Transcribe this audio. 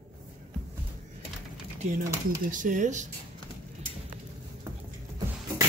Do you know who this is?